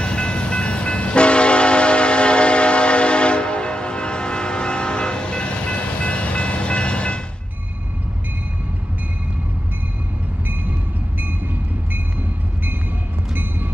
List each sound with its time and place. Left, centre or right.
0.0 s train: left
13.3 s train: right